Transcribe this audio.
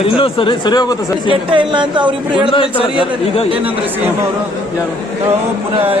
ಇನ್ನೂ ಸರಿ ಸರಿ ಹೋಗುತ್ತೆ ಸರ್. ಕೆಟ್ಟ ಇಲ್ಲ ಅಂತ ಅವರಿಬ್ರು ಹೇಳಿದ್ಮೇಲೆ ಸರಿ ಅದ. ಈಗ ಏನಂದ್ರೆ ಸಿಎಂ ಅವರು ಯಾರು? ನಾವು ಪುನಃ.